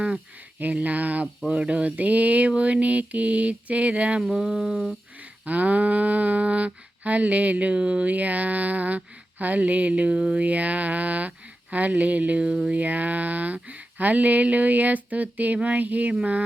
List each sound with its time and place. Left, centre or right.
0.6 s speech: right
4.2 s a sound: centre
5.2 s speech: right
12.7 s speech: right